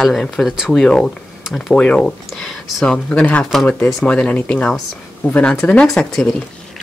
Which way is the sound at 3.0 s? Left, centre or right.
Centre.